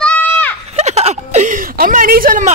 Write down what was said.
அம்மா நீ சொல்லுமா.